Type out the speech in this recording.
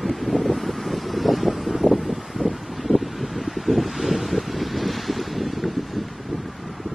(no speech)